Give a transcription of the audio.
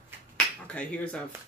Okay, here's our